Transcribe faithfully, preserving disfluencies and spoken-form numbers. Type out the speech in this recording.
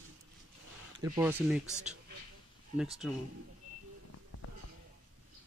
এরপর আছে নেক্সট, নেক্সটের মধ্যে।